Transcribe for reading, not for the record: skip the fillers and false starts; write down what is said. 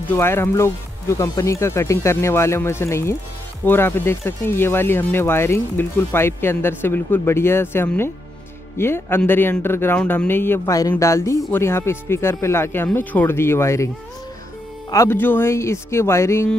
जो वायर हम लोग जो कंपनी का कटिंग करने वाले में से नहीं है। और आप देख सकते हैं ये वाली हमने वायरिंग बिल्कुल पाइप के अंदर से बिल्कुल बढ़िया से हमने ये अंदर ही अंडरग्राउंड हमने ये वायरिंग डाल दी और यहाँ पे स्पीकर पे लाके हमने छोड़ दी ये वायरिंग। अब जो है इसके वायरिंग।